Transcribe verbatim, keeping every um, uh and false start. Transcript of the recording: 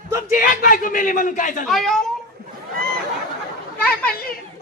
तुमची एक बायको मेली म्हणून काय झालं? अयो, काय म्हणली?